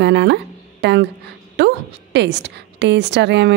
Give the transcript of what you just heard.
ആണ് tongue. To taste, taste അറിയാൻ.